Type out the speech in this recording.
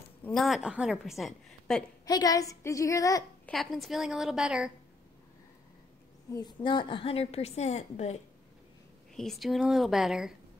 Not 100%. But hey guys, did you hear that? Kaptain's feeling a little better. He's not 100%, but he's doing a little better.